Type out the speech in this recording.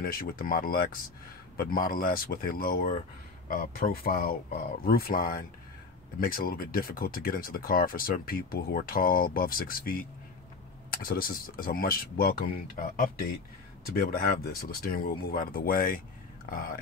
An issue with the Model X, but Model S with a lower profile roofline, it makes it a little bit difficult to get into the car for certain people who are tall, above 6 feet. So this is a much welcomed update to be able to have this. So the steering wheel will move out of the way.